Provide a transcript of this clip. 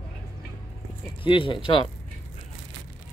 Aqui, gente, ó.